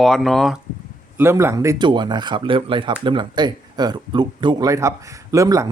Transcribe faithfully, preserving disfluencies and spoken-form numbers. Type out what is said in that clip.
อสเนาะ เริ่มหลังได้จั่วนะครับ เริ่มไล่ทับเริ่มหลัง เอ้ยเออลุกถูกไล่ทับ เริ่มหลัง